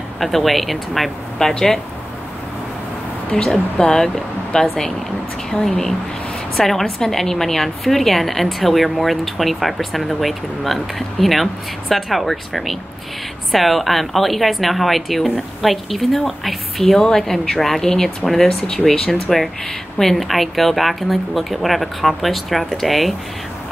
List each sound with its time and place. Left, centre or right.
0.2 s a woman's voice: centre
1.4 s speech: centre
3.3 s a woman's voice: centre